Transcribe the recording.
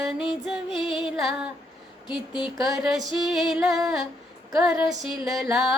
निजविला, किती करशील करशील.